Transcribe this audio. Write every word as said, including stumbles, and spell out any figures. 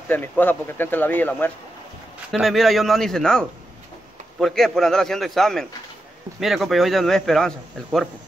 De mi esposa porque está entre la vida y la muerte. Usted me mira, yo no he ni cenado. ¿Por qué? Por andar haciendo examen. Mire, compa, yo hoy de Nueva Esperanza, el cuerpo.